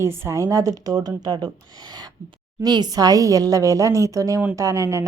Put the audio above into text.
ఈ సాయినాథుడు తోడుంటాడు. నీ సాయి ఎల్లవేళ నీతోనే ఉంటానని.